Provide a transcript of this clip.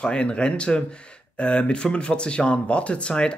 Rente mit 45 Jahren Wartezeit.